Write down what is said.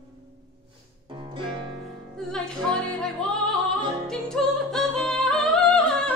Light-hearted I walked into the